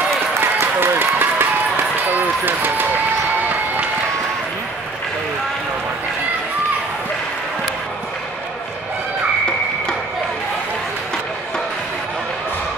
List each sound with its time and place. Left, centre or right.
0.7 s run: right